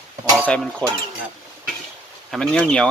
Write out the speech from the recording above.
อ๋อใส่มันข้น ครับ ให้มันเหนียวเหนียว